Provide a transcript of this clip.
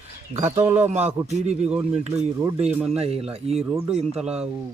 గతంలో మాకు టీడీపీ గవర్నమెంట్లో ఈ రోడ్డు ఏమన్నా వేయాల. ఈ రోడ్డు ఇంతలా.